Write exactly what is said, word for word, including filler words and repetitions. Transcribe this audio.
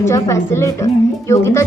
Facilitator Yogita.